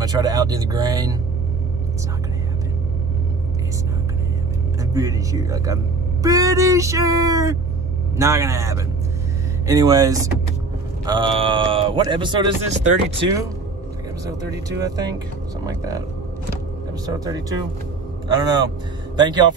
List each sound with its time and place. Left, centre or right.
0.0 s speech: centre
4.9 s speech: centre
14.8 s speech: centre
17.0 s speech: centre